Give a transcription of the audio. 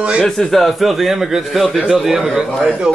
This is Filthy Immigrants, Filthy, Filthy Immigrants.